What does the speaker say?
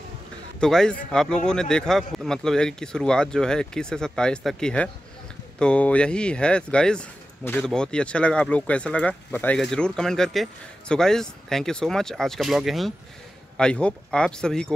तो गाइज़ आप लोगों ने देखा, मतलब यज्ञ की शुरुआत जो है 21 से 27 तक की है। तो यही है गाइज़, मुझे तो बहुत ही अच्छा लगा, आप लोगों को कैसा लगा बताइएगा ज़रूर कमेंट करके। So guys thank you so much. आज का ब्लॉग यहीं, I hope आप सभी को।